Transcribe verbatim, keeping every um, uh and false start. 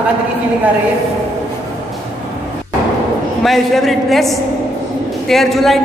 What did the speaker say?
गांधी की फीलिंग आ रही है। My favourite place, તેર જુલાઈ.